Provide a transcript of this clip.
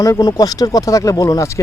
মনের কোনো কষ্টের কথা থাকলে বলুন আজকে।